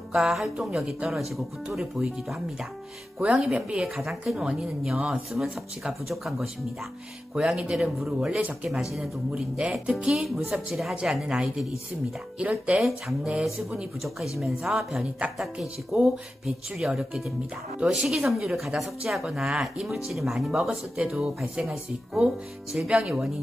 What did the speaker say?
활동력이 떨어지고 구토를 보이기도 합니다. 고양이 변비의 가장 큰 원인은요, 수분 섭취가 부족한 것입니다. 고양이들은 물을 원래 적게 마시는 동물인데 특히 물 섭취를 하지 않는 아이들이 있습니다. 이럴 때 장내에 수분이 부족해지면서 변이 딱딱해지고 배출이 어렵게 됩니다. 또 식이섬유를 가다 섭취하거나 이물질을 많이 먹었을 때도 발생할 수 있고 질병의 원인이